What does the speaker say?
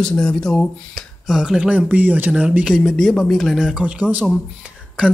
ស្សនាវីដេអូខ្លីៗអំពី Channel BK Media បើមានកន្លែងណាខុសឆ្គងសូម។